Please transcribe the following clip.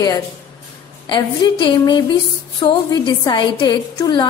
Every day maybe, so we decided to learn.